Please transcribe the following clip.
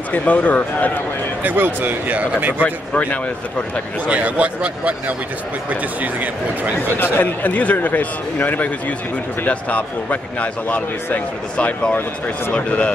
Landscape mode, or? It will do, yeah. Okay, I mean, but right now is the prototype you're just Yeah, right now we're just using it in portrait. But, and the user interface, you know, anybody who's used Ubuntu for desktop will recognize a lot of these things. Sort of the sidebar looks very similar to the